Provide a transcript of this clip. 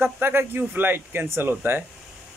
का क्यों flight cancel होता है?